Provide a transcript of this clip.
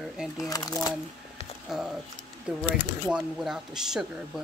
and then one the regular one without the sugar. But